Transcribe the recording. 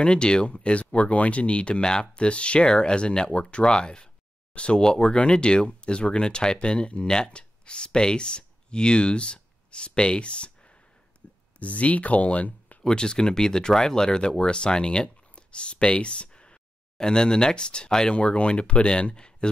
Going to do is we're going to need to map this share as a network drive. So what we're going to do is we're going to type in net space use space Z colon, which is going to be the drive letter that we're assigning it, space, and then the next item we're going to put in is